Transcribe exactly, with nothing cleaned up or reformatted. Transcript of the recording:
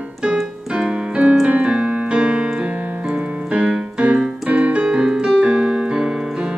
(no speech)